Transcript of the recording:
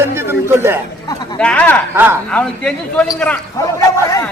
தெரிஞ்சதுன்னு சொல்லு. அவனுக்கு தெரிஞ்சு சொல்லுங்கிறான்.